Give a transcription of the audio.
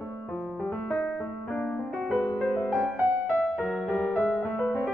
(no speech)